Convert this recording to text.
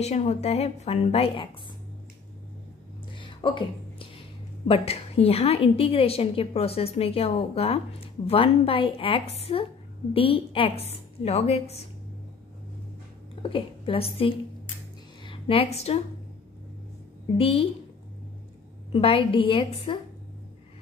होता है 1 by x. Okay, but यहाँ इंटीग्रेशन के प्रोसेस में क्या होगा, 1 by x dx log x, okay, plus c. Next d by dx।